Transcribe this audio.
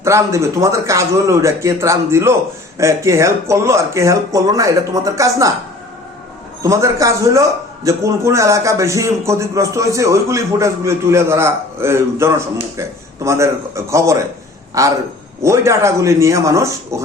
ত্রাণ দেবে। তোমাদের কাজ হলো ওইটা, কে ত্রাণ দিল, কে হেল্প করলো আর কে হেল্প করলো না, এটা তোমাদের কাজ না। তোমাদের কাজ হলো যে কোন কোন এলাকা বেশি ক্ষতিগ্রস্ত হয়েছে ওইগুলি ফুটেজগুলি তুলে ধরা জনসম্মুখে তোমাদের খবরে, আর ওই ডাটাগুলি নিয়ে মানুষ।